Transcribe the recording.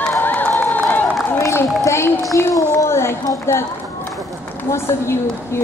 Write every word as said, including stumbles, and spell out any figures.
Really, thank you all. I hope that most of you here.